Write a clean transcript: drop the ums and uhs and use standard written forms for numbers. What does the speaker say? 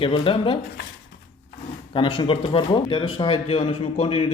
কেবলটা আমরা কানেকশন করতে পারবো। এটার সাহায্যে অনেক সময় কন্টিনিউটি।